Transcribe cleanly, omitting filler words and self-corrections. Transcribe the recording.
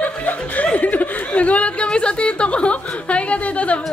Nagulat kami sa tito ko. Hi ka, tito, sa